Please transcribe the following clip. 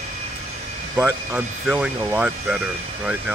But I'm feeling a lot better right now.